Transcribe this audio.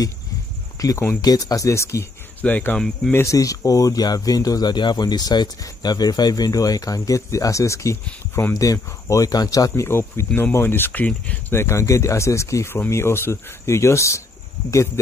Click on get access key so that I can message all their vendors that they have on the site, their verified vendor. I can get the access key from them, or you can chat me up with number on the screen so that I can get the access key from me also. You just get the